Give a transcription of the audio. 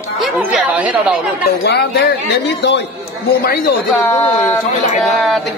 Uống rượu vào hết đau đầu luôn. Quá thế, nếm ít thôi. Mua máy rồi thì đừng có ngồi soi lại nữa.